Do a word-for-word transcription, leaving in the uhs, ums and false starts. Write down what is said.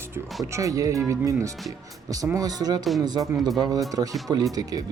Хоча є і відмінності. До самого сюжету внезапно додали трохи політики.